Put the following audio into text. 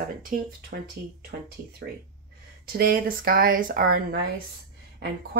17th, 2023. Today the skies are nice and quiet.